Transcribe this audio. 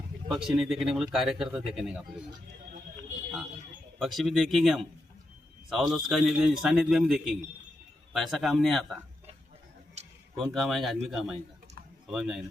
पक्ष नहीं देखने बोले, कार्यकर्ता देखने का अपने को। हाँ, पक्ष भी देखेंगे हम, सवाल उसका नहीं, इंसानियत भी हम देखेंगे। पैसा काम नहीं आता, कौन काम आएगा? आदमी काम आएगा, समझ में आएगा।